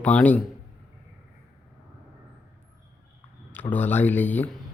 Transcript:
પાણી થોડું હલાવી લઈએ.